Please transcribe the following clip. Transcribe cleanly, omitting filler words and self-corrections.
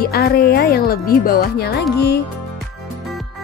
area yang lebih bawahnya lagi.